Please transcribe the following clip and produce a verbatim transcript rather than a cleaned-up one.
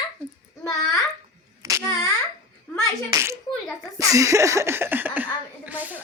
মা, মা, মা, এসব কি ফুল গাছের চারা? আমি।